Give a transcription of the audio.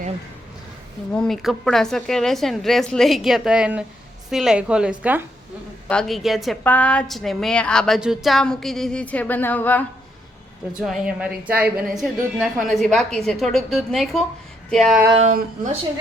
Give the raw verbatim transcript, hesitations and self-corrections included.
એમ mummy કપડાં સકેલે છે ને ડ્રેસ લઈ ગયા હતા, એને સિલાઈ ખોલીશ કા. વાગી ગયા છે પાંચ ને મેં આ બાજુ ચા મૂકી દીધી છે બનાવવા. તો જો અહીંયા મારી ચાય બને છે, દૂધ નાખવાનું હજી બાકી છે, થોડુંક દૂધ નાખ્યું ત્યાં મશીન.